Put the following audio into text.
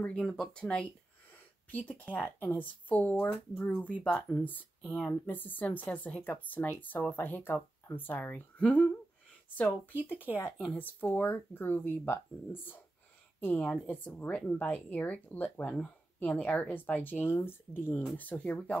Reading the book tonight, Pete the Cat and His Four Groovy Buttons. And Mrs. Sims has the hiccups tonight, so if I hiccup, I'm sorry. So, Pete the Cat and His Four Groovy Buttons. And it's written by Eric Litwin, and the art is by James Dean. So here we go.